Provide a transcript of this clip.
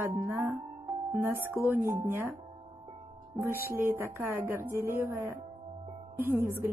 Одна на склоне дня вы шли такая горделивая и не взглянули.